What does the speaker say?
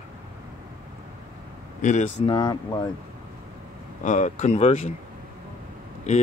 It is not like a conversion.